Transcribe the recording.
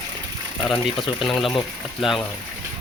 Para hindi pasukin ng lamok at langaw.